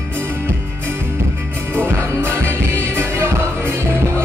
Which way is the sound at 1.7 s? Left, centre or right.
Right.